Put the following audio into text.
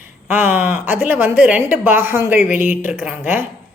அதில் வந்து 2 பாகங்கள் வெளியிட்டிருக்கிறாங்க.